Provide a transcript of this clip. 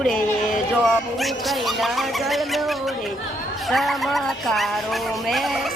રે જોબુ કઈ ના જલમ્યો રે ચમકારો મેં.